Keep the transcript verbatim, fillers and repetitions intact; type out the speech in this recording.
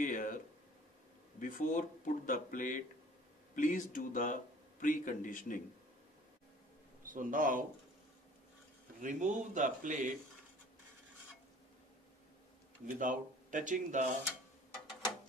Care, before put the plate, please do the preconditioning. So now remove the plate without touching the